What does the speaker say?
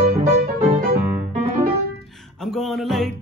I'm gonna lay.